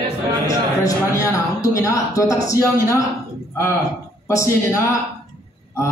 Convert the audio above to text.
Prespania na tung ina to tak siang ina pasien ina.